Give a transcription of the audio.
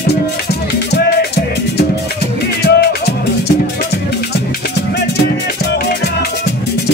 Me tiene cojonado.